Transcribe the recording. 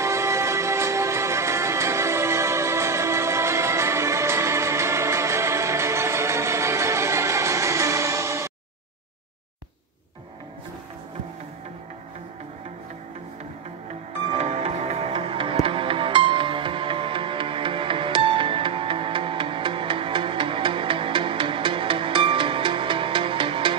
(no speech)